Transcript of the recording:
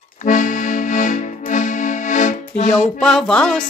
Jau pavasarį.